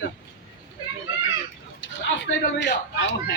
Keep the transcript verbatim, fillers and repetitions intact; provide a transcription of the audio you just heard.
রাস্তায়।